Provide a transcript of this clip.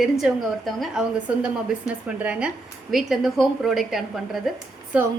தெரிஞ்சவங்க ஒருத்தவங்க, அவங்க சொந்தமாக பிஸ்னஸ் பண்ணுறாங்க. வீட்டிலேருந்து ஹோம் ப்ராடக்ட் பண்ணுறது. ஸோ அவங்க.